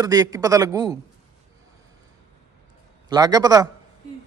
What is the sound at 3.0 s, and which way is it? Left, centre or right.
Speech, centre.